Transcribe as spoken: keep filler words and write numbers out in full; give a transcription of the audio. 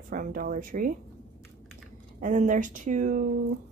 From Dollar Tree. And then there's two.